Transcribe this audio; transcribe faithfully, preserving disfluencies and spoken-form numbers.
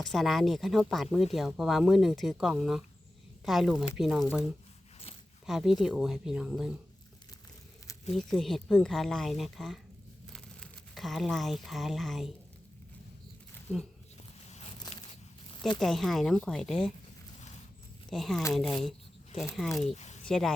กษณะนี่คันเฮาปาดมือเดียวเพราะว่ามือหนึ่งถือกล้องเนาะ ถ่ายรูปให้พี่น้องเบิ่ง ถ่ายวิดีโอให้พี่น้องเบิ่ง นี่คือเห็ดผึ้งขาลายนะคะ ขาลายขาลาย อืม จะใจหายน้ำข่อยเด้อ ใจหายอันใดใจหายเสียดาย